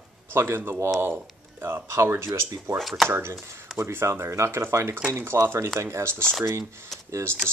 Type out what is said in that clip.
Plug in the wall powered USB port for charging would be found there. You're not going to find a cleaning cloth or anything, as the screen is